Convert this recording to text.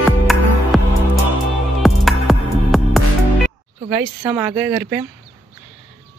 तो गाइस हम आ गए घर पे।